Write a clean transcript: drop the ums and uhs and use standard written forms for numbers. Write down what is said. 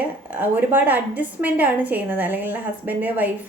ഒരുപാട് അഡ്ജസ്റ്റ്മെന്റ് ആണ് ചെയ്യുന്നത്. അല്ലെങ്കിൽ ഹസ്ബൻഡ് വൈഫ്.